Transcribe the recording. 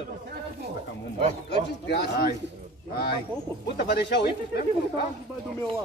Desgraça. Ai, ai. Puta, vai deixar o Ico mesmo colocar? Do meu.